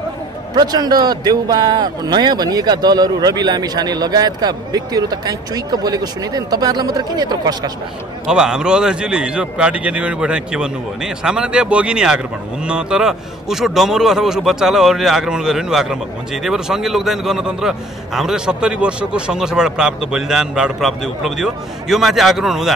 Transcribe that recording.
प्रचण्ड, देउबा, नयाँ भनिएका दलहरू, रवि लामिछाने लगायतका व्यक्तिहरू त काहीँ चुइक्क बोलेको सुनिँदैन, तपाईँहरूलाई मात्र किन यत्रो खसखस भयो? अब हाम्रो अध्यक्षज्यूले हिजो पार्टी केन्द्रीय कमिटी बैठकमा के भन्नुभयो भने सामान्यतया बगिनी आक्रमण हुन्न, तर उसको डमरू अथवा उसको बच्चालाई अरूले आक्रमण गर्यो भने ऊ आक्रामक हुन्छ। त्यही भएर सङ्घीय लोकतान्त्रिक गणतन्त्र हाम्रो 70 वर्षको सङ्घर्षबाट प्राप्त बलिदानबाट प्राप्त उपलब्धि हो। यो माथि आक्रमण हुँदा।